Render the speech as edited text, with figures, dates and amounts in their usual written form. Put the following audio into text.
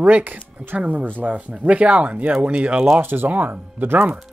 Rick, I'm trying to remember his last name. Rick Allen, yeah, when he lost his arm, the drummer.